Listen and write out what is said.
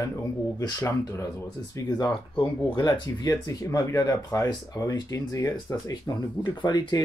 Irgendwo geschlampt oder so. Es ist, wie gesagt, irgendwo relativiert sich immer wieder der Preis, aber wenn ich den sehe, ist das echt noch eine gute Qualität.